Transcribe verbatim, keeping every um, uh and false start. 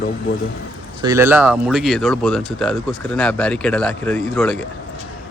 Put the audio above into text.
ಹೋಗ್ಬೋದು. ಸೊ ಇಲ್ಲೆಲ್ಲ ಮುಳುಗಿ ಎದೊಳ್ಬೋದು ಅನ್ಸುತ್ತೆ, ಅದಕ್ಕೋಸ್ಕರನೇ ಆ ಬ್ಯಾರಿಕೇಡಲ್ಲಿ ಹಾಕಿರೋದು ಇದ್ರೊಳಗೆ.